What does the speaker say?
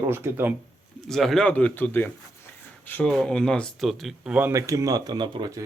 Трошки там заглядую туди. Що у нас тут ванна кімната напроти.